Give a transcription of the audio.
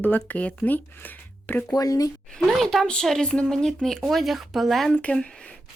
Блакитний, прикольний. Ну і там ще різноманітний одяг, пеленки.